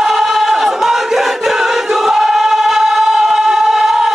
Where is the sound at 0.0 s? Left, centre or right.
Centre.